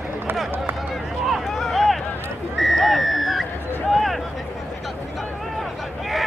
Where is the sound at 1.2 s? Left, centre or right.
Centre.